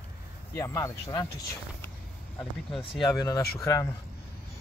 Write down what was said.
Jedan mali šarančić, ali bitno da se javio na našu hranu.